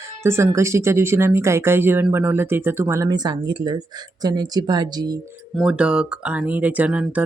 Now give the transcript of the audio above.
तर संकष्टीच्या दिवशी ना मी काय काय जेवण बनवलं ते तर तुम्हाला मी सांगितलंच. चण्याची भाजी, मोदक आणि त्याच्यानंतर.